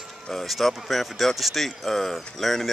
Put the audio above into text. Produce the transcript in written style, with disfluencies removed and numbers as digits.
Start preparing for Delta State, learning.